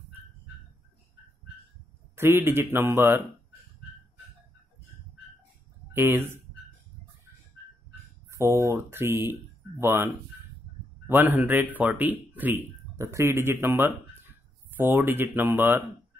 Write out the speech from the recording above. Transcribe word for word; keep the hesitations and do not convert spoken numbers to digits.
Three digit number is four three one one hundred forty three. The three digit number. Four digit number.